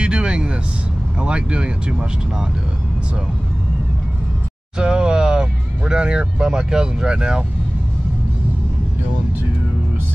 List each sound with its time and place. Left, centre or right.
0.0 s vehicle: right
1.2 s speech: right
4.7 s speech: right